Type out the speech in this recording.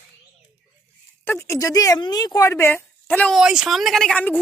তো যদি এমনি করবে তাহলে ওই সামনে খানিক আমি।